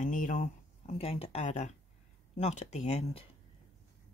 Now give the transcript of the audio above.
Needle, I'm going to add a knot at the end.